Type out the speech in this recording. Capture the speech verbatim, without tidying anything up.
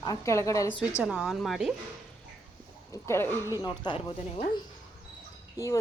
ಆ ಕೆಳಗಡೆ ಸ್ವಿಚ್ಚನ್ನು ಆನ್ ಮಾಡಿ ಕೆಳ ಇಲ್ಲಿ ನೋಡ್ತಾ ಇರ್ಬೋದು ನೀವು. ಈ.